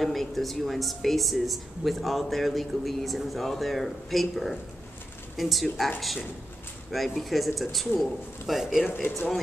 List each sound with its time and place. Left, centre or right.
0.0 s speech: centre
8.9 s speech: left